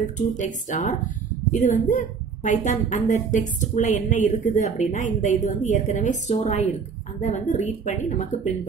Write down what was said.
To text R. இது வந்து Python அந்த டெக்ஸ்ட்டுக்குள்ளே என்ன இருக்குது அப்படின்னா இந்த இது வந்து ஏற்கனவே ஸ்டோர் ஆகிருக்கு, அதை வந்து ரீட் பண்ணி நமக்கு பிரிண்ட்.